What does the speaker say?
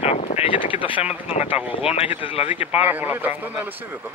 Έχετε και τα θέματα των μεταγωγών, έχετε δηλαδή και πάρα πολλά πράγματα. Αυτό είναι αλυσίδωτα.